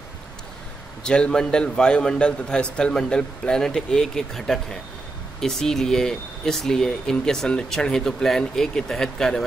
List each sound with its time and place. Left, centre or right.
1.0 s speech: centre